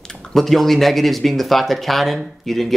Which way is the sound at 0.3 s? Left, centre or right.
Centre.